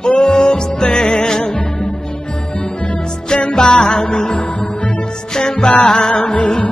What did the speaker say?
Oh, stand, stand by me, stand by me.